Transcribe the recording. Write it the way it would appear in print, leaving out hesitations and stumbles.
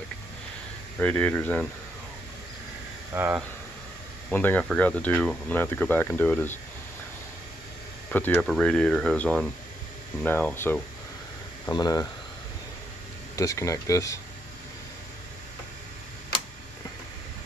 Radiator's in. One thing I forgot to do, I'm gonna have to go back and do it, is put the upper radiator hose on now. So I'm gonna disconnect this.